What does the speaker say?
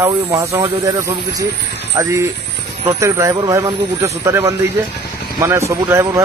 ଆଉ ଏ ମହାସଂଘ ଜରିଆରେ ସବୁ କିଛି ଆଜି ପ୍ରତ୍ୟେକ ଡ୍ରାଇଭର ଭାଇମାନଙ୍କୁ ଗୋଟେ ସୂତାରେ ବାନ୍ଧି ଦେଇଛେ, ମାନେ ସବୁ ଡ୍ରାଇଭର ଭାଇ।